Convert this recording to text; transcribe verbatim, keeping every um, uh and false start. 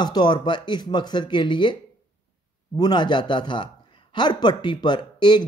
तौर पर इस मकसद के लिए बुना जाता था। हर पट्टी पर एक।